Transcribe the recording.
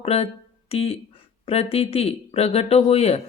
प्रतीती प्रगट होय.